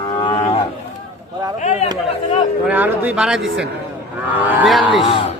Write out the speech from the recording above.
পরে আরো দুই বাড়াই দিচ্ছেন, 42।